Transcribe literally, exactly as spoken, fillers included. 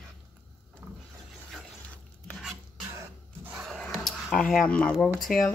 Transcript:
I have my rotella.